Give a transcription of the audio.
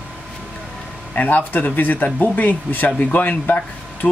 And after the visit at Bubi, we shall be going back to